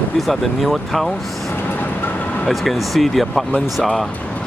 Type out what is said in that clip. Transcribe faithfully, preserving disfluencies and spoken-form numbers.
These are the newer towns. As you can see, the apartments are